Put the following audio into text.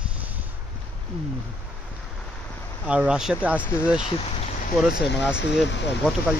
আর রাশিয়াতে আজকে যে শীত পড়েছে, মানে আজকে যে গতকাল।